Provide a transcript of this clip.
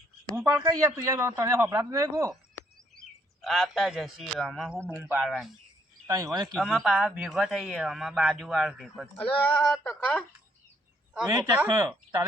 બૂમ પાડ કઈ યાર, તું યાર તને હોભળાતું નહીં ગો. આવતા જશી, આમાં હું બૂમ પાડવાની? તઈ મને કીધું. આમાં પાછા ભેગો થઈએ, આમાં બાજુ વાળો ભેગો થઈએ. અલે આ ટકા આ મેં ચેક થયો તારે.